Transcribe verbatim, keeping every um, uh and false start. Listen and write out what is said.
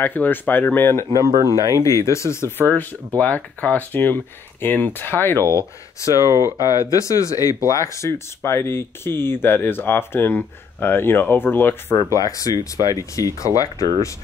Spectacular Spider-Man number ninety. This is the first black costume in title. So uh, this is a black suit Spidey key that is often uh, you know, overlooked for black suit Spidey key collectors.